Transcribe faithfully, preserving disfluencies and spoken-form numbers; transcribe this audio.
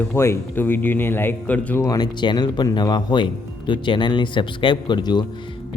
હોય તો વિડીયોને લાઇક કરજો અને ચેનલ પર નવા હોય તો ચેનલને સબસ્ક્રાઈબ કરજો.